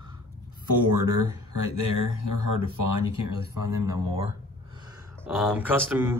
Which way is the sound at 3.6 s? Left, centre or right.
Centre.